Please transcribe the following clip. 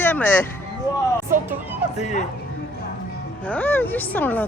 Idziemy. Wow, są to lody! No, gdzieś są lody.